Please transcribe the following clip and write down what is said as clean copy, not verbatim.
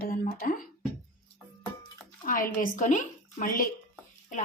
అనమాట. ఆయిల్ వేసుకొని మళ్ళీ ఇలా.